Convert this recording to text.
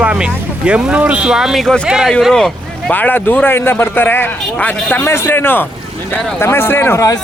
ಸ್ವಾಮಿ, ಯಮನೂರು ಸ್ವಾಮಿಗೋಸ್ಕರ ಇವರು ಬಹಳ ದೂರದಿಂದ ಬರ್ತಾರೆ. ತಮ್ಮ ಹೆಸ್ರೇನು? ತಮ್ಮ ಹೆಸ್ರೇನು?